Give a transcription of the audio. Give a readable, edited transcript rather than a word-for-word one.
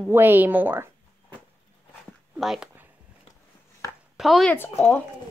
Way more. Like, probably it's all.